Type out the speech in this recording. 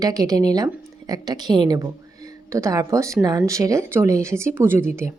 এটা কেটে নিলাম, একটা খেয়ে নেব। তো তারপর স্নান সেরে চলে এসেছি পুজো দিতে।